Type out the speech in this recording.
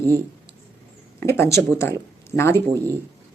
అంటే పంచభూతాలు, నాది పోయి.